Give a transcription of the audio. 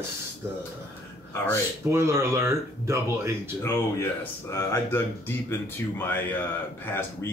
All right. Spoiler alert, double agent. Oh, yes. I dug deep into my past.